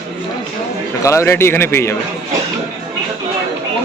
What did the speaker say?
Colour variety এখানে পেয়ে যাবে।